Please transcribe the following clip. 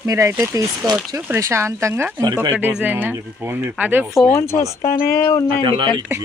మీరైతే తీసుకోవచ్చు ప్రశాంతంగా. ఇంకొక డిజైన్. అని చెప్పి ఫోన్ మీద అదే ఫోన్స్ వస్తానే ఉన్నాయండి.